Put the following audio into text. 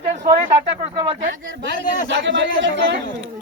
Sorry, doctor cross করে বলছে।